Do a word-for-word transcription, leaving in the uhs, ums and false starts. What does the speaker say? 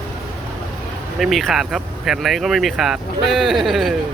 ไม่มีขาดครับ แผ่นไหนก็ไม่มีขาด